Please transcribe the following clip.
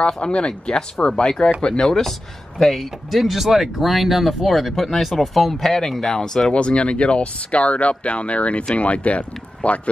Off, I'm gonna guess for a bike rack, but notice they didn't just let it grind on the floor. They put nice little foam padding down so that it wasn't gonna get all scarred up down there or anything like that. Block.